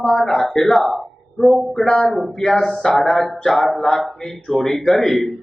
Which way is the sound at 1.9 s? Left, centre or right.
Left.